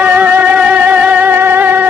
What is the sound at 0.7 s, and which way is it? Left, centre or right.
Music, right.